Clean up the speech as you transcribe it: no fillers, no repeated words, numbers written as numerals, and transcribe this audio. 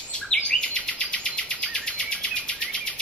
(no speech)